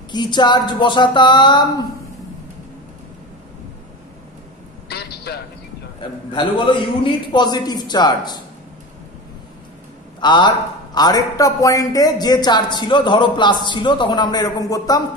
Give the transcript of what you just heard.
কি charge বসাতাম? Value বলো, unit positive charge. আর আরেকটা পয়েন্টে যে চার্জ ছিল, ধরো প্লাস ছিল, তখন আমরা এরকম করতাম।